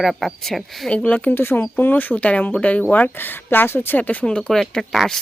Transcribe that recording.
পাচ্ছেন। এগুলো কিন্তু সম্পূর্ণ সুতার embroidery work, plus হচ্ছে এত সুন্দর করে একটা।